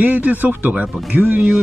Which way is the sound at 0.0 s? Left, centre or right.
Right.